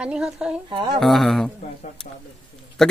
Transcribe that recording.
नहीं होत होही। हाँ, हाँ, हाँ।